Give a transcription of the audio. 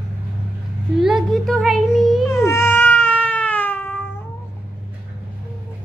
लगी तो है ही नहीं।